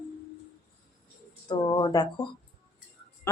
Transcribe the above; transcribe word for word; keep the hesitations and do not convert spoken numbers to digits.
তো দেখো।